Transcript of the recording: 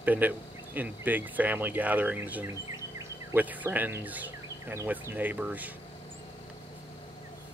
Spend it in big family gatherings and with friends and with neighbors.